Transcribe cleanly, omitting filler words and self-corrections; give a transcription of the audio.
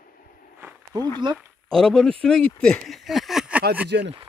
Ne oldu lan? Arabanın üstüne gitti. Hadi canım.